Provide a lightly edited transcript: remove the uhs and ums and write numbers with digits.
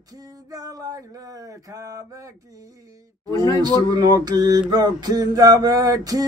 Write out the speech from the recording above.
খিদা লাগলে খাবে কি? কি দক্ষিণ যাবে।